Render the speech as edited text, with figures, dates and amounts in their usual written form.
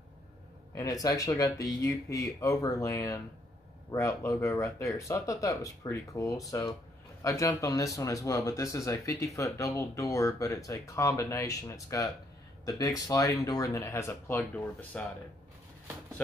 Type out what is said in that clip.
And it's actually got the UP Overland Route logo right there. So I thought that was pretty cool. So I jumped on this one as well, but this is a 50-foot double door, but it's a combination. It's got the big sliding door and then it has a plug door beside it. So